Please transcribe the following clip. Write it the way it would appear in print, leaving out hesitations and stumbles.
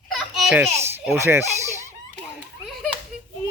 শেষ, ও শেষ।